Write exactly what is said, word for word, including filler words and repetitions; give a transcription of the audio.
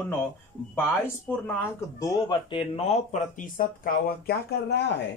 नौ बाईस पूर्णांक दो बटे नौ प्रतिशत का वह क्या कर रहा है?